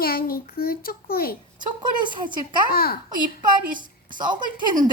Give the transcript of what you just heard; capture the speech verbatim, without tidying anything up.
아니, 그 초콜릿. 초콜릿 사줄까? 어. 어, 이빨이 썩을 텐데.